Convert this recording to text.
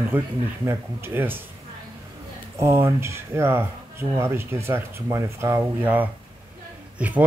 Rücken nicht mehr gut ist. Und ja, so habe ich gesagt zu meiner Frau, ja, ich wollte.